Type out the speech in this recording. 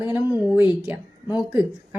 ഇങ്ങനെ മൂവ് ചെയ്യിക്കാം. നോക്ക്.